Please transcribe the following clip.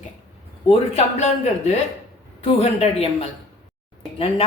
ஒரு டம்ளருங்கிறது 200 ml. நல்லா.